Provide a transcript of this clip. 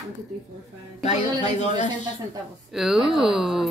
1, 2, 3, 4, 5. $5 y 60 centavos. Ooh.